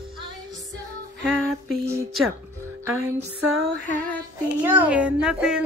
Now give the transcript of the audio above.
Happy jump. I'm so happy and nothing.